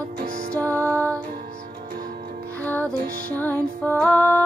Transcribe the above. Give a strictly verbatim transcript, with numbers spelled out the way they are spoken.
At the stars, look how they shine for.